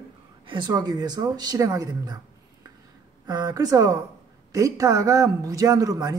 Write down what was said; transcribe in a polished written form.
해소하기 위해서 실행하게 됩니다. 그래서 데이터가 무제한으로 많이